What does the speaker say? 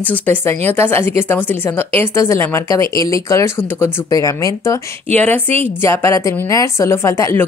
Sus pestañotas, así que estamos utilizando estas de la marca de LA Colors junto con su pegamento. Y ahora sí, ya para terminar, solo falta lo